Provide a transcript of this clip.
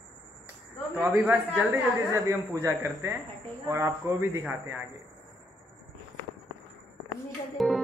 तो अभी बस जल्दी जल्दी से अभी हम पूजा करते हैं और आपको भी दिखाते हैं आगे।